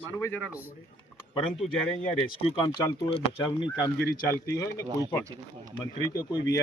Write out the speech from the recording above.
પરંતુ જ્યારે અહીંયા રેસ્ક્યુ કામ ચાલતું હોય, બચાવની કામગીરી ચાલતી હોય ને કોઈ પણ મંત્રી કે કોઈ.